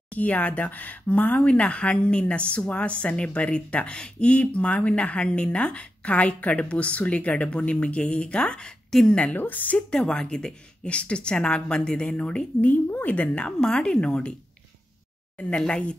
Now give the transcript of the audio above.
ಸಿಹಿಯಾದ ಮಾವಿನ ಹಣ್ಣಿನ ಸುವಾಸನೆ ಭರಿತ ಈ ಮಾವಿನ ಹಣ್ಣಿನ ಕಾಯಿ ಕಡುಬು, ಸುಳಿಗಡುಬು ನಿಮಗೆ ಈಗ ತಿನ್ನಲು ಸಿದ್ಧವಾಗಿದೆ. ಎಷ್ಟು ಚೆನ್ನಾಗಿ ಬಂದಿದೆ ನೋಡಿ. ನೀವು ಇದನ್ನು ಮಾಡಿ ನೋಡಿ. ಇದನ್ನೆಲ್ಲ ಈ